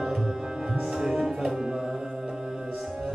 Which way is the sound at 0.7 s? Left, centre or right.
Centre.